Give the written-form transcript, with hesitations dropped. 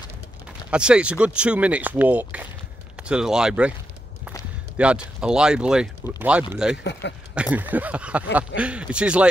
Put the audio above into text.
I'd say it's a good 2 minutes walk to the library. They had a library. It is late.